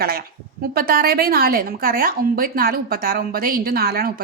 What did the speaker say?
കളയാം. 36/4 നമുക്കറിയാം. 9 4 36, 9 ഇൻറ്റു 4 ആണ്.